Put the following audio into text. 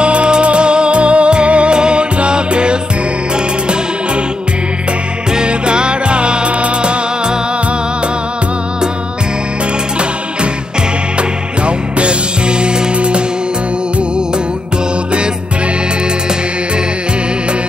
Jesús me dará. Y aunque el mundo desprecie.